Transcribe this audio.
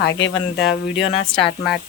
ಹಾಗೆ ಒಂದು ವಿಡಿಯೋನ ಸ್ಟಾರ್ಟ್.